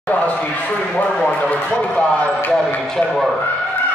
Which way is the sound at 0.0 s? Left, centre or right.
Left.